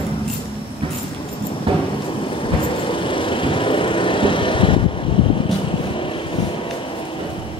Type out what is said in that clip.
(no speech)